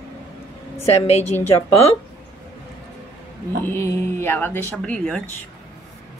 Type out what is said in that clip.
Isso é made in Japan. E ela deixa brilhante.